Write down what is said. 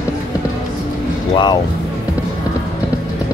Wow.